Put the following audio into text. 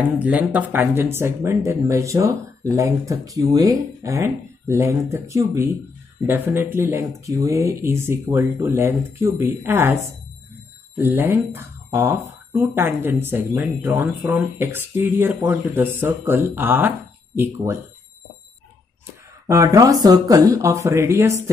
Length of tangent segment, then measure length QA and length QB. Definitely length QA is equal to length QB, as length of two tangent segment drawn from exterior point to the circle are equal. Draw a circle of radius.